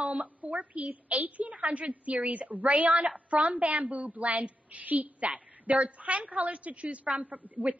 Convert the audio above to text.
Home 4-piece 1800 series rayon from bamboo blend sheet set. There are 10 colors to choose from with